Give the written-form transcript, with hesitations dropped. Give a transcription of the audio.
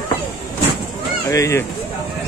এই যে।